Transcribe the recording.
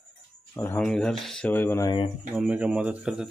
और हम इधर सेवई बनाएंगे। मम्मी का मदद कर देते।